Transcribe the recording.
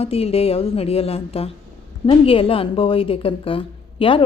ಇಲ್ಲದೆ ಯಾವುದು ನಡೆಯಲ್ಲ ಅಂತ. ನನಗೆ ಎಲ್ಲ ಅನುಭವ ಇದೆ ಕನಕ. ಯಾರು.